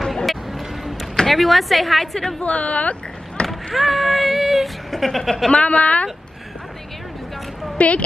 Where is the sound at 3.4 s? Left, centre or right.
Left.